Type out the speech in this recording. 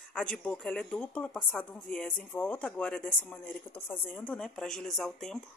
A de boca, ela é dupla, passado um viés em volta, agora é dessa maneira que eu tô fazendo, né, pra agilizar o tempo.